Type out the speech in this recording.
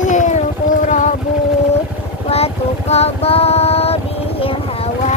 Al-kurabu wa tuqadha bihil.